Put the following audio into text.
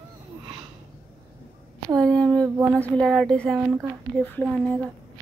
और ये हमें बोनस मिला 37 का ड्रिफ्ट लगाने का।